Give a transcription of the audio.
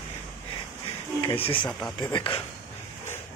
कैसे सताते देखो।